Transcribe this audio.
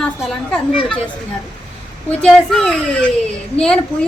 స్థలానికి అందరూ వచ్చేసినారు. వచ్చేసి నేను పోయి.